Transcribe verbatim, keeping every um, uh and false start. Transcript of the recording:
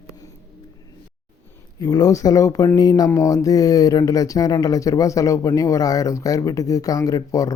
இவ்வளோ செலவு பண்ணி நம்ம வந்து ரெண்டு லட்சம் ரெண்டரை லட்ச ரூபா செலவு பண்ணி ஒரு ஆயிரம் ஸ்கொயர் ஃபீட்டுக்கு காங்கிரீட் போடுறோம்.